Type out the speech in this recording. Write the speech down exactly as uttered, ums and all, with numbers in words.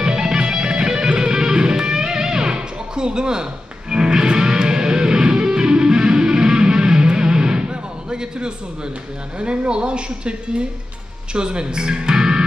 Çok cool değil mi? Devamında getiriyorsunuz böylelikle. Yani önemli olan şu tekniği çözmeniz.